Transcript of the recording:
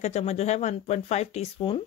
का चम्मच जो है 1.5 टीस्पून।